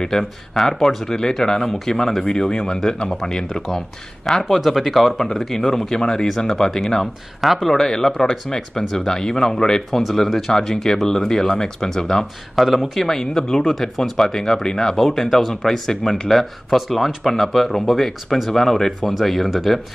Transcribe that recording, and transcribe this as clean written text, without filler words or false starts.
சொல்லிட்டு ஏர்பாட்ஸ் ரிலேட்டடான முக்கியமான அந்த வீடியோவையும் வந்து நம்ம பண்ணியிருந்திருக்கோம். ஏர்பாட்ஸை பற்றி கவர் பண்ணுறதுக்கு இன்னொரு முக்கியமான ரீசன் பார்த்தீங்கன்னா, ஆப்பிளோட எல்லா ப்ராடக்ட்ஸுமே எக்ஸ்பென்சிவ் தான். ஈவன் அவங்களோட ஹெட்ஃபோன்ஸ்லேருந்து சார்ஜிங் கேபிள்லேருந்து எல்லாமே எக்ஸ்பென்சிவ் தான். அதில் முக்கியமாக இந்த ப்ளூடூத் ஹெட்ஃபோன்ஸ் பார்த்தீங்க அப்படின்னா அபவுட் 10,000 ப்ரைஸ் செக்மெண்ட்டில் ஃபர்ஸ்ட் லான்ச் பண்ணப்போ ரொம்பவே எக்ஸ்பென்சிவான ஒரு ஹெட்ஃபோன்ஸாக இருந்தது.